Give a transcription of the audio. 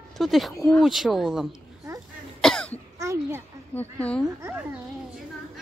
Тут их куча, oğlum. Угу.